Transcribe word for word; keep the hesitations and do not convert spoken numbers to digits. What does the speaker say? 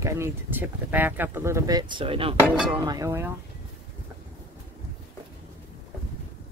I need to tip the back up a little bit so I don't lose all my oil.